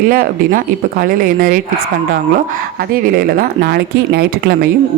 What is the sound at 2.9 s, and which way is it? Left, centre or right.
Speech, right.